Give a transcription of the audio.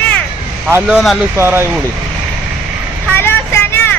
Hello, നല്ല ഉഷാറായി കൂടി. ഹലോ സന.